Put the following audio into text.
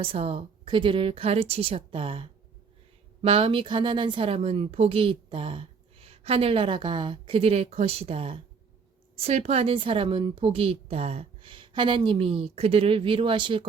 그들을 가르치셨다. 마음이 가난한 사람은 복이 있다. 하늘나라가 그들의 것이다. 슬퍼하는 사람은 복이 있다. 하나님이 그들을 위로하실